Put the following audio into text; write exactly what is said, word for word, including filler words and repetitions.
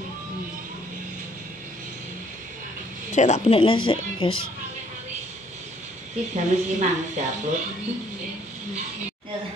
Sik tak benekne sik, guys. Iki jam lima wis diupload. Ya.